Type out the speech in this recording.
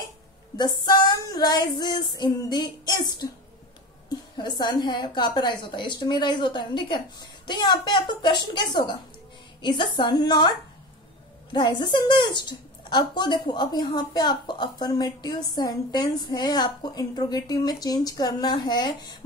The sun rises in the east. सन है कहाँ पे राइज होता है? ईस्ट में राइज होता है, ठीक है। तो यहाँ पे आपको क्वेश्चन कैसे होगा? Is the sun not rises in the east? आपको देखो, अब यहाँ पे आपको अफर्मेटिव सेंटेंस है, आपको इंट्रोगेटिव में चेंज करना है।